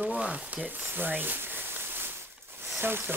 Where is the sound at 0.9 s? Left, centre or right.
Right.